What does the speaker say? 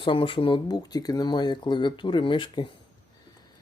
Саме, що ноутбук, тільки немає клавіатури, мишки.